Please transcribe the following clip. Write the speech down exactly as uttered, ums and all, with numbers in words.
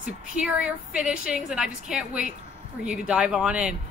Superior finishings, and I just can't wait for you to dive on in.